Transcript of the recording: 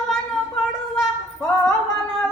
ಕೊಡುವ ಪಾವನ.